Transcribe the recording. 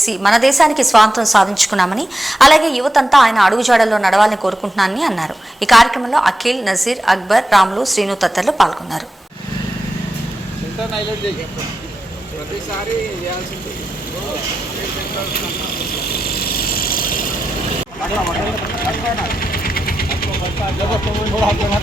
మన దేశానికి స్వాతంత్రం సాధించుకున్నామని, అలాగే యువతంతా ఆయన అడుగుజాడల్లో నడవాలని కోరుకుంటున్నానని అన్నారు. ఈ కార్యక్రమంలో అఖిల్, నజీర్, అక్బర్, రాములు, శ్రీను తదితరులు పాల్గొన్నారు. ప్రతిసారి చేయాల్సింది.